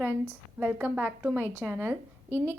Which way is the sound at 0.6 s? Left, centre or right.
Right.